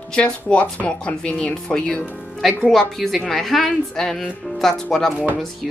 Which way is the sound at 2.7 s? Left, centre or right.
Centre.